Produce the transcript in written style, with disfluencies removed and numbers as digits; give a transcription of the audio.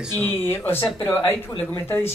Y, o sea, pero ahí lo que me está diciendo.